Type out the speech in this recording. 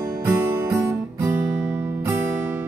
(no speech)